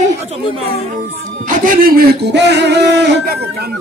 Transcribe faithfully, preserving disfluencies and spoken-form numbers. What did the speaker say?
Atọ na-enwe kụba.